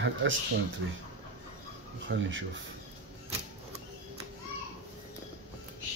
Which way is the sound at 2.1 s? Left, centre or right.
Right.